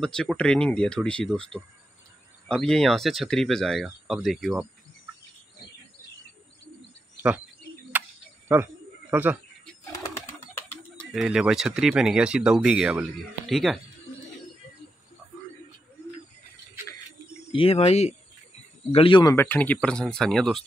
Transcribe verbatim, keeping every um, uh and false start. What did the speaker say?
बच्चे को ट्रेनिंग दी है थोड़ी सी दोस्तों। अब ये यहाँ से छतरी पे जाएगा। अब देखियो आप, चल चल चल चल, ये ले भाई छतरी पे नहीं गया, सीधा दौड़ी गया बल्कि, ठीक है। ये भाई गलियों में बैठने की प्रशंसा नहीं है दोस्तों।